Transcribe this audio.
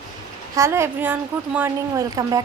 Hello everyone, good morning, welcome back.